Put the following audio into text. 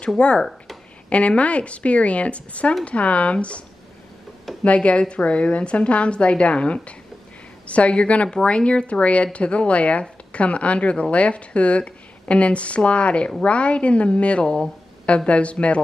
To work. And in my experience, sometimes they go through and sometimes they don't. So you're going to bring your thread to the left, come under the left hook, and then slide it right in the middle of those metal.